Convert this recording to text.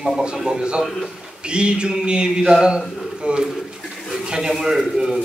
박사님 거기서 비중립이라는 그 개념을.